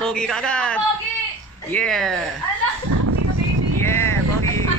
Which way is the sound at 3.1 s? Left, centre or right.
Right.